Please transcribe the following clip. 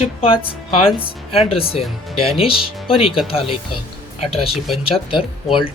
5 Hans Andersen, Danish परिकथा लेखक. 1875 Walt.